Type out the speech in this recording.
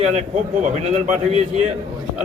અને ખૂબ ખૂબ અભિનંદન પાઠવીએ છીએ.